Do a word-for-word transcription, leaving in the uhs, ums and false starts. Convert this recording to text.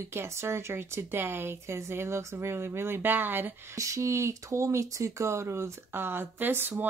Get surgery today because it looks really, really bad. She told me to go to uh, this one.